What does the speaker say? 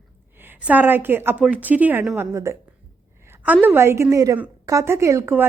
സാറായ്ക്ക് അപ്പോൾ ചിരിയാണ് വന്നത്. അന്ന് വൈകുന്നേരം കഥ കേൾക്കുവാൻ.